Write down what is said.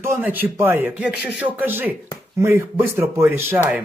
Ніхто не чіпає, якщо що, кажи, ми їх бистро порішаємо.